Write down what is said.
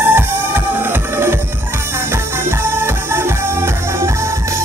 (no speech)